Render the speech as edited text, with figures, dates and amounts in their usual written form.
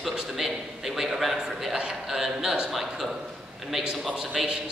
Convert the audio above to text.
Books them in. They wait around for a bit. A nurse might come and make some observations.